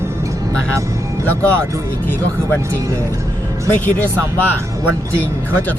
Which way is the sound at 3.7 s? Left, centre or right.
Left.